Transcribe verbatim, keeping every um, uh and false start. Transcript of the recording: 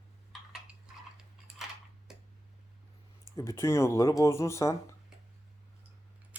E, bütün yolları bozdun sen.